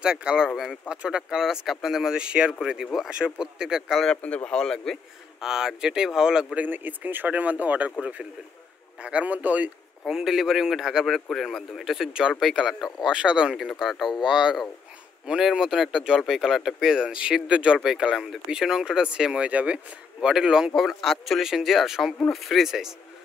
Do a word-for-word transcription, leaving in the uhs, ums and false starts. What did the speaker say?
Colour হবে, আমি পাঁচ ছটা কালার আজকে আপনাদের মাঝে শেয়ার করে দিব। আসলে প্রত্যেকটা কালার আপনাদের ভালো লাগবে, আর যেটাই ভালো লাগবে ওটা কিন্তু স্ক্রিনশটের মাধ্যমে অর্ডার করে ফেলবেন। ঢাকার মধ্যে ওই হোম ডেলিভারি এবং ঢাকার বাইরে কুরিয়ার মাধ্যমে। এটা হচ্ছে জলপাই কালারটা, অসাধারণ কিন্তু কালারটা, ওয়াও, মনের মতন একটা জলপাই কালারটা পেয়ে যাবেন, সিদ্ধ জলপাই কালারের মধ্যে। পিছনের অংশটা সেম হয়ে যাবে, বডির লং পাবেন আটচল্লিশ ইঞ্চি আর সম্পূর্ণ ফ্রি সাইজ।